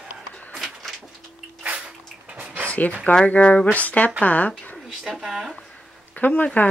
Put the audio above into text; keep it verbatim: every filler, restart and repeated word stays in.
See if Gargar will step up. You step up. Come on, Gar.